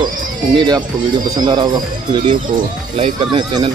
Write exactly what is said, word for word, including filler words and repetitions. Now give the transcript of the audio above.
उम्मीद है आपको वीडियो पसंद आ रहा होगा। वीडियो को लाइक कर दें, चैनल।